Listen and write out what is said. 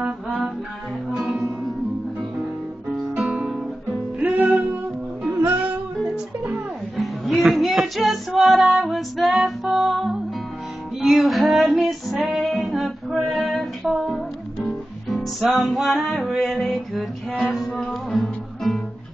Of my own. Blue moon, it's a bit high. You knew just what I was there for. You heard me saying a prayer for someone I really could care for.